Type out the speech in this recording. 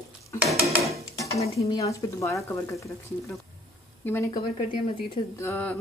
मैं धीमी आंच पे दोबारा कवर करके रख। ये मैंने कवर कर दिया। मज़ीद।